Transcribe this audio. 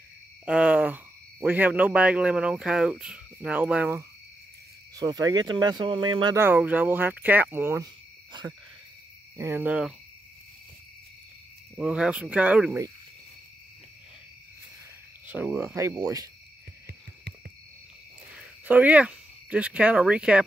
We have no bag limit on coyotes in Alabama. So if they get to messing with me and my dogs, I will have to cap one. And we'll have some coyote meat. So, hey boys. So yeah, just kind of recap.